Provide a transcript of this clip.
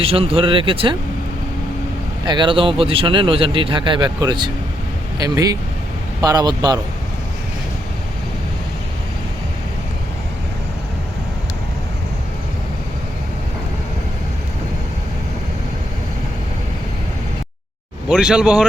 Position ধরে রেখেছে। 11তম পজিশনে নৌযানটি ঢাকায় ব্যাক করেছে। এমভি পারাবত 12। বরিশাল বহরে।